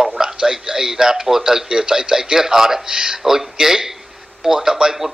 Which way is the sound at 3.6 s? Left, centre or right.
Centre.